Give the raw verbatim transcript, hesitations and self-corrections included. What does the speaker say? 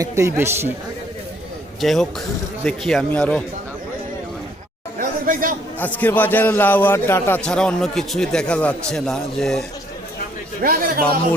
অনেকটাই বেশি। যাই হোক, দেখি আমি আরো। আজকের বাজারে লাউ আর ডাটা ছাড়া অন্য কিছুই দেখা যাচ্ছে না যে বা।